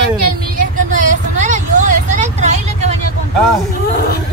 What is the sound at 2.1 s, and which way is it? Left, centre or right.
Vehicle, right.